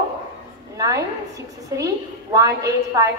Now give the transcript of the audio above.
963185.